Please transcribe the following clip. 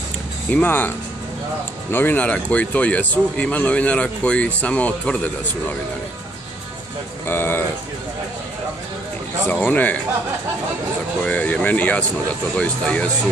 Ima novinara koji to jesu, ima novinara koji samo tvrde da su novinari. Za one za koje je meni jasno da to doista jesu,